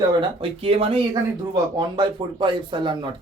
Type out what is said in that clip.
হবে না, ওই কে মানেই এখানে ধ্রুবক, 1 by 4 pi epsilon naught.